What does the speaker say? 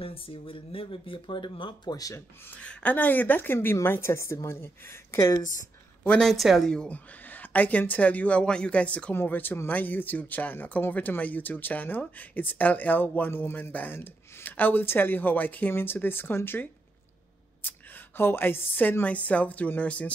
Will never be a part of my portion. And that can be my testimony, because when I tell you, I can tell you, I want you guys to come over to my YouTube channel. Come over to my YouTube channel. It's LL One Woman Band. I will tell you how I came into this country, how I sent myself through nursing.